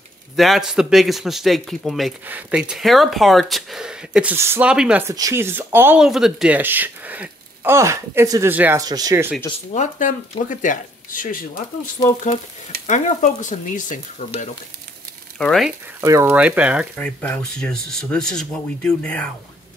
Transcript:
That's the biggest mistake people make. They tear apart. It's a sloppy mess. The cheese is all over the dish. Ugh, it's a disaster. Seriously, just let them, look at that. Seriously, let them slow cook. I'm going to focus on these things for a bit, okay? All right, I'll be right back. All right, Bausages, so this is what we do now.